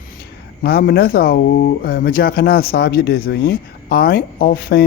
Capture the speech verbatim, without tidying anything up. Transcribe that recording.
ငါမနက်စာကိုအဲမကြာခဏစားဖြစ်တယ်ဆိုရင် I often.